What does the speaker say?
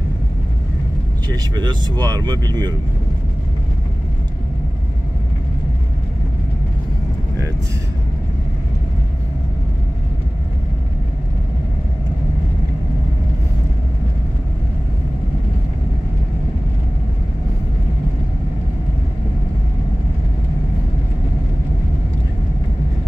Çeşmede su var mı bilmiyorum. Evet.